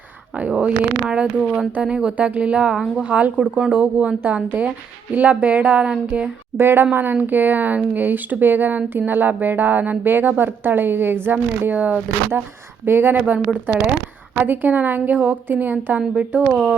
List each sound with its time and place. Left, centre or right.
0.3 s a woman's voice: centre
6.6 s speech: right
12.8 s speech: right
13.1 s a woman's voice: right